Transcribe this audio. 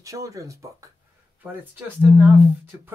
Children's book, but it's just enough to put.